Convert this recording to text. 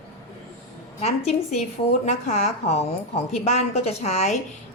น้ำจิ้มซีฟู้ดนะคะของที่บ้านก็จะใช้